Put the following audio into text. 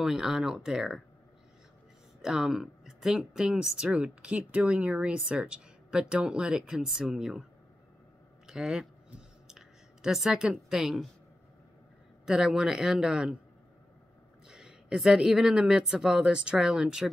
Going on out there. Think things through. Keep doing your research, but don't let it consume you. Okay? The second thing that I want to end on is that even in the midst of all this trial and tribulation,